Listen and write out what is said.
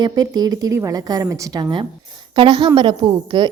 பேர் தேடி தேடி வளர்க்க ஆரம்பிச்சிட்டாங்க. கனகாம்பர பூவுக்கு.